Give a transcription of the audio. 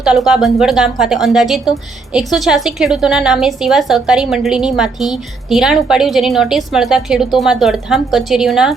તાલુકા બંધવડ ગામ ખાતે અંદાજિત 186 ખેડૂતોના નામે સેવા સહકારી મંડળીની માંથી ધિરાણ ઉપાડ્યું, જેની નોટિસ મળતા ખેડૂતોમાં દોડધામ. કચેરીઓના.